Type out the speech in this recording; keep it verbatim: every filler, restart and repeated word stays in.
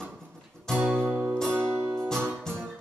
(no speech)